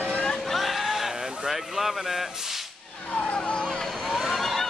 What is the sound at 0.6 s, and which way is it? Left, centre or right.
Vehicle, centre.